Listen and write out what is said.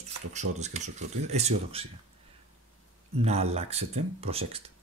Τους τοξότες και τους τοξότες, αισιοδοξία. Να αλλάξετε, προσέξτε.